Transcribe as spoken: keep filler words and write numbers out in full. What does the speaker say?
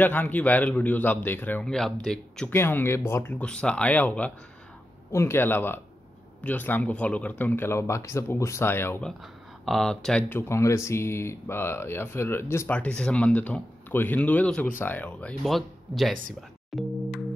खान की viral videos आप देख रहे होंगे, आप देख चुके होंगे, बहुत गुस्सा आया होगा। उनके अलावा जो इस्लाम को फॉलो करते हैं उनके अलावा बाकी सबको गुस्सा आया होगा, चाहे जो कांग्रेसी या फिर जिस पार्टी से संबंधित हों, कोई हिंदू है तो उसे गुस्सा आया होगा, ये बहुत जायज़ सी बात।